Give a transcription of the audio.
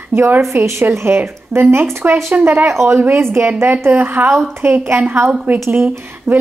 your facial hair. The next question that I always get, that how thick and how quickly will